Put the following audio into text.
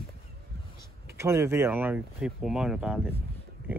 Trying to do a video, I know people moan about it.